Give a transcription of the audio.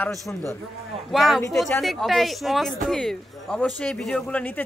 আরো সুন্দর। ওয়াও, নিতে চান প্রত্যেকটাই অবশ্যই কিন্তু অস্থির। অবশ্যই এই ভিডিওগুলো নিতে।